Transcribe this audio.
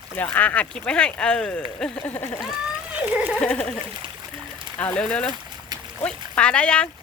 เดี๋ยวอาอัดคลิปไว้ให้ เออ เอาเร็วเร็วเร็ว อุ้ยปลาได้ยัง